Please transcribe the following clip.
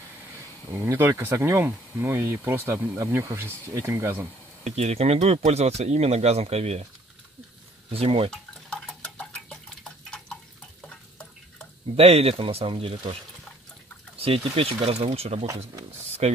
Не только с огнем, но и просто обнюхавшись этим газом. Такие рекомендую пользоваться именно газом Ковея зимой. Да и летом на самом деле тоже. Все эти печи гораздо лучше работают с Ковеей.